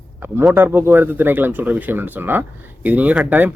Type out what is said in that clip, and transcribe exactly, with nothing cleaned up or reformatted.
அப்போ மோட்டார் போக்குவரத்து திணைக்களம் சொல்கிற விஷயம் என்னன்னு சொன்னால், இது நீங்கள் கட்டாயம்.